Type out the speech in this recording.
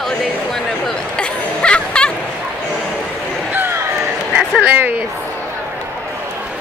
Or they just wanted to put. That's hilarious.